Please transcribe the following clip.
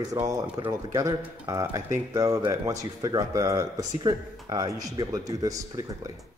It all and put it all together. I think though that once you figure out the secret, you should be able to do this pretty quickly.